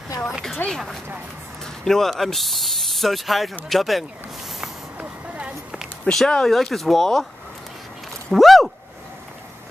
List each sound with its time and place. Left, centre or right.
0.3 s speech: centre
4.9 s a sound: right
6.1 s speech: centre
8.3 s speech: centre